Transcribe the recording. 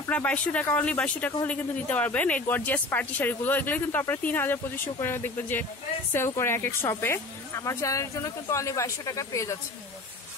আপনারা 2200 টাকা, অনলি 2200 টাকা হলে কিন্তু নিতে পারবেন এই গর্জিয়াস পার্টি শাড়িগুলো। এগুলো কিন্তু আপনারা 3000 2500 করে দেখবেন যে সেল করে এক এক শপে। আমার চ্যানেলের জন্য কিন্তু অনলি 2200 টাকা পেয়ে যাচ্ছে।